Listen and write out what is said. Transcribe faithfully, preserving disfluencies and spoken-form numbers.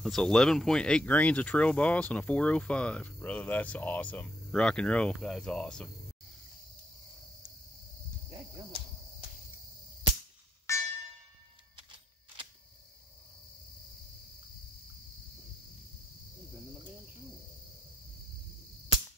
That's eleven point eight grains of Trail Boss and a four oh five. Brother, that's awesome. Rock and roll. That's awesome. Dadgummit. He's been in the damn tool.